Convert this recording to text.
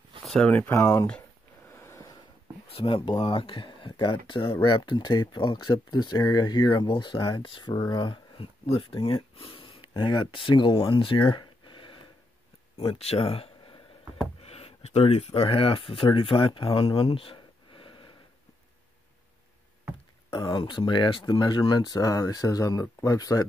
70-pound cement block. I got wrapped in tape, all except this area here on both sides for lifting it. And I got single ones here, which 30 or half the 35-pound ones. Somebody asked the measurements. It says on the website.